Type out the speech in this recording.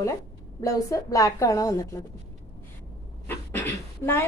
Blouse ബ്ലാക്കാണ് വന്നിട്ടുള്ളത്. 9.